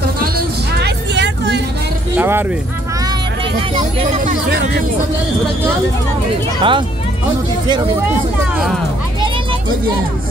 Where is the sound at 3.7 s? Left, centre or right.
Right.